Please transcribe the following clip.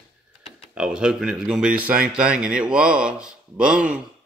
I was hoping it was going to be the same thing, and it was. Boom.